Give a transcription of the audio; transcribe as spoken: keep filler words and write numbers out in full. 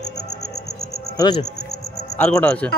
ঠিক আছে, আর কটা আছে?